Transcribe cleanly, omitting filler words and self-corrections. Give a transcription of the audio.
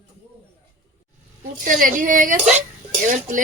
পুরটা রেডি হয়ে গেছে, এবার প্লেট।